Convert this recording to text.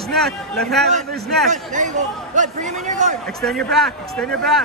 His neck. Left hand under his neck. There you go. Good. Bring him in your guard. Extend your back. Extend your back.